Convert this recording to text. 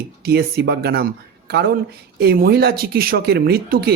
T S Sivagnanam. কারণ এই মহিলা চিকিৎসকের মৃত্যুকে।